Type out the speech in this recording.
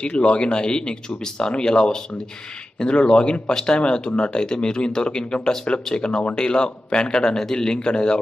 Login అయ్యి నీకు చూపిస్తాను ఎలా వస్తుంది. ఇందులో login first time అవుతున్నట్టయితే మీరు ఇంతవరకు income tax fill up చేయకుండా ఉంటే ఇలా పాన్ కార్డ్ అనేది లింక్ అనేది.